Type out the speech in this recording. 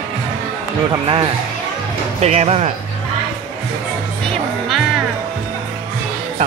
ดูทำหน้า เป็นไงบ้างอ่ะ อิ่มมาก